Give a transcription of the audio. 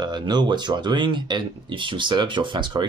know what you are doing and if you set up your funds correctly.